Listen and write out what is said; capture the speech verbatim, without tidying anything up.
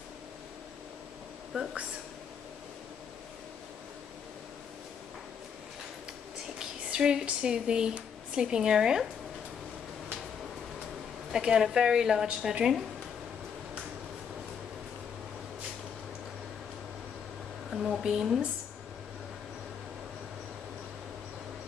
Books. Take you through to the sleeping area. Again, a very large bedroom. And more beams.